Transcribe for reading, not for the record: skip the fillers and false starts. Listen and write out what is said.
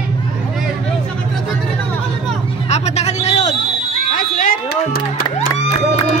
Apat na kanina yun. Nice, ref! Yun.